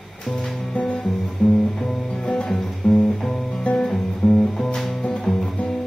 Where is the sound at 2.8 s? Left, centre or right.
Left.